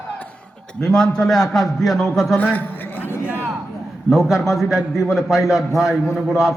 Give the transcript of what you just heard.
বিমান চলে আকাশ দিয়ে, নৌকা চলে। নৌকার মাঝি ডাক দিয়ে বলে, পাইলট ভাই, মনে বড়।